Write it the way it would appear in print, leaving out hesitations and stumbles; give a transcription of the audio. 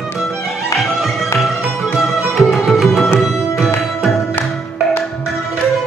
(no speech)